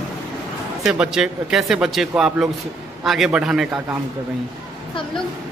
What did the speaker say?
कैसे बच्चे को आप लोग आगे बढ़ाने का काम कर रही हैं? हम लोग।